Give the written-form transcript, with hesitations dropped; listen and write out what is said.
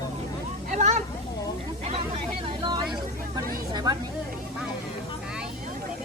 ไอ้บอม ไอ้บอมถ่ายให้หน่อยลอย มันมีใส่บ้านนี้